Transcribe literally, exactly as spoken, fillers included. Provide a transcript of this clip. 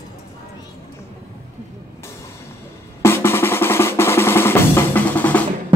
(no speech)